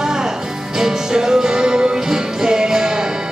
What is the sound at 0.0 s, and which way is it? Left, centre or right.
Music, centre.